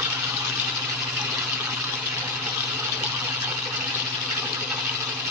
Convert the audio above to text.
(no speech)